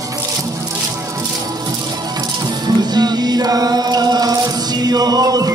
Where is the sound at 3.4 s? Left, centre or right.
Right.